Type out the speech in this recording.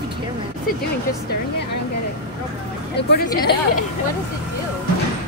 What's it doing? Just stirring it? I don't get it. I don't know. Like, what does it do? What does it do?